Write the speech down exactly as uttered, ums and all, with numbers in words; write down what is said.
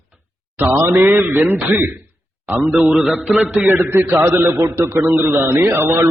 தானே வென்று அந்த ஒரு ரத்னத்தை எடுத்து காதுல போட்டுக்கணுங்கிறதானே அவள்.